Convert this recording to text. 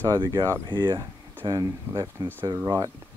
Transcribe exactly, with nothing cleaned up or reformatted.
Decided to go up here, turn left instead of right.